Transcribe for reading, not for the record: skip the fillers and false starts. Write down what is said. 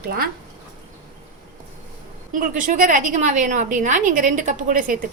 உங்களுக்கு சுகர் அதிகமாக வேணும் அப்படின்னா நீங்கள் 2 கப்பு கூட சேர்த்துக்கலாம்.